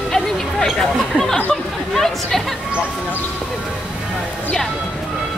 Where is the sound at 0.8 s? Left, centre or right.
Centre.